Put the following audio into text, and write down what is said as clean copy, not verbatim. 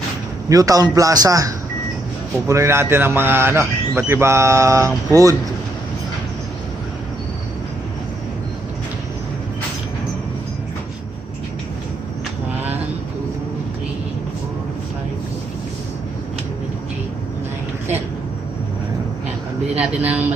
Newtown Plaza. Pupunuin natin ang mga ano, iba't ibang food. 1, 2, 3, 4, 5, 6, 7, 8, 9, 10. Yan, pambili natin ng